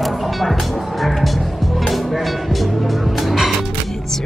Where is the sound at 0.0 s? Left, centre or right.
Centre.